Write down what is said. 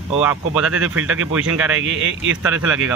और आपको बता देते फिल्टर की पोजीशन क्या रहेगी, ये इस तरह से लगेगा।